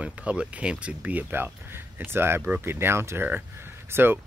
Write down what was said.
Public came to be about. And so I broke it down to her. So